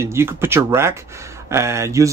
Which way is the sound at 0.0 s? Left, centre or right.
Centre.